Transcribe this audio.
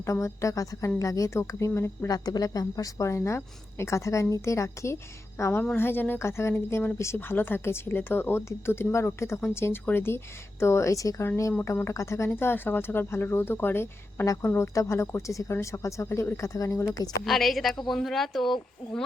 মোটা মোটা কাঁথাকানি লাগে, তো ওকে আমি মানে রাত্রেবেলা প্যাম্পার্স পরাই না, এই কাঁথাকানিতে রাখি। আমার মনে হয় যেন কাঁথাকানি দিলে মানে বেশি ভালো থাকে ছেলে। তো ও দু তিনবার ওঠে তখন চেঞ্জ করে দিই। তো এই সেই কারণে মোটা মোটা কাঁথাকানি তো, আর সকাল সকাল ভালো রোদও করে, মানে এখন রোদটা ভালো করছে, সে কারণে সকাল সকালে ওই কাঁথাকানিগুলো কেচে দিই। আর এই যে দেখো বন্ধুরা, তো।